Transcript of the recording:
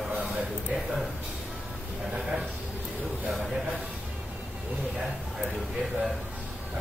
Orang radiografer, karena kan di situ utamanya kan ini kan radiografer.